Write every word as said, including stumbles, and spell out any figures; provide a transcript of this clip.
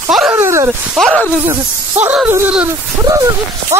अरे अरे अरे अरे अरे अरे अरे अरे अरे।